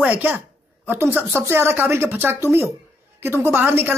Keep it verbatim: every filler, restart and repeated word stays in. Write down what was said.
है क्या? और तुम सब, सबसे ज्यादा काबिल के फचाक तुम ही हो कि तुमको बाहर निकालना।